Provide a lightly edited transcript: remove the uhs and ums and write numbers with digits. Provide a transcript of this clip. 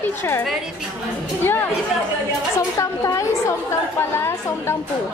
Teacher. Very big. Yeah. Som tam Thai, som tam pala, som tam pu.